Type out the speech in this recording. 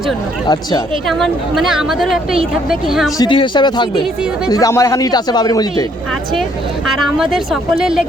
জন্য। আচ্ছা। এটা আমার মানে আমাদেরও একটা ই থাকবে কি হ্যাঁ, স্মৃতি হিসেবে থাকবে। স্মৃতি হিসেবে যে আমার এখানে ইট আছে বাবরি মসজিদে। আছে। আর আমাদের সকলের লেগে।